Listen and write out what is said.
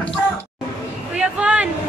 Kuya Von!